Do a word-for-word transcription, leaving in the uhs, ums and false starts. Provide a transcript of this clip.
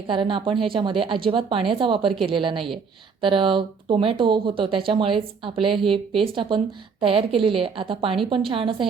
कारण आपण ह्याच्यामध्ये अजिबात पाण्याचा वापर केलेला नाही आहे. तर टोमॅटो होतो त्याच्यामुळेच आपले हे पेस्ट आपण तयार केलेली आहे. आता पाणी पण छान असं.